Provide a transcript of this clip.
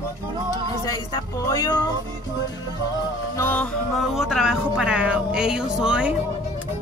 Ahí está pollo. No, no hubo trabajo para ellos hoy.